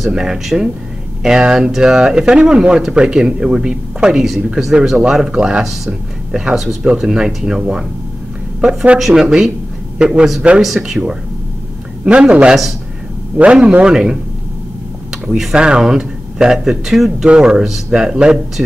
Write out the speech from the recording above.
A mansion, and if anyone wanted to break in, it would be quite easy because there was a lot of glass and the house was built in 1901. But fortunately, it was very secure. Nonetheless, one morning we found that the two doors that led to